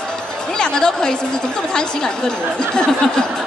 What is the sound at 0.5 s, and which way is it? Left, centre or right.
A woman's voice, centre.